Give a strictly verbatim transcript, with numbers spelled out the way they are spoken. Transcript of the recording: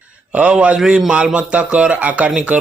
अवाजवी मालमत्ता कर आकारणी कर.